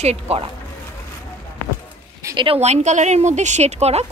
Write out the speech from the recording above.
Shade করা, এটা wine কালারের মধ্যে শেড করা।